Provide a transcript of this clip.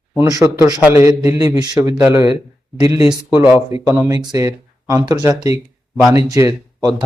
69 সালে দিল্লি বিশ্ববিদ্যালয়ের Delhi school of economics এর আন্তর্জাতিক বাণিজ্যের।